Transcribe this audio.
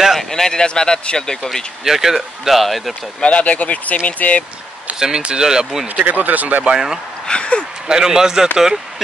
Înainte de asta mi-a dat și el 2 covrigi. El că, da, ai dreptate. Mi-a dat 2 covrigi cu semințe. Cu semințe de alea bune. Știi că tot trebuie să-mi dai bani, nu? Ai rămas dator?